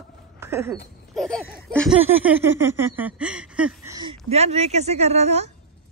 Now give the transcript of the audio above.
ध्यान रे कैसे कर रहा था?